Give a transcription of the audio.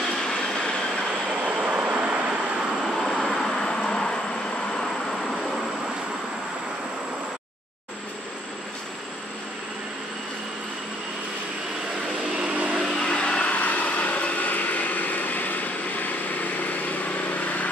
(no speech)